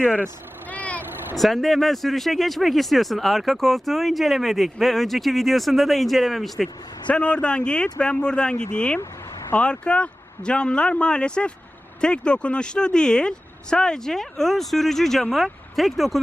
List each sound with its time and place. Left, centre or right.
0.7 s vehicle: centre
1.4 s speech: centre
7.1 s speech: centre